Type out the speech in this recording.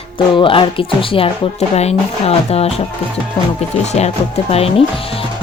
তো আর কিছু শেয়ার করতে পারিনি, খাওয়া দাওয়া সব কিছু কোনো কিছুই শেয়ার করতে পারিনি।